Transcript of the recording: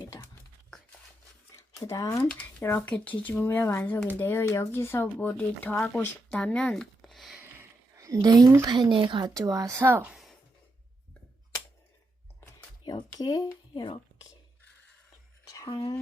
그 다음 이렇게 뒤집으면 완성인데요. 여기서 물이 더 하고 싶다면 네임펜을 가져와서 여기 이렇게.